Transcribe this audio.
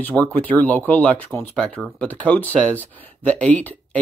Work with your local electrical inspector, but the code says the 8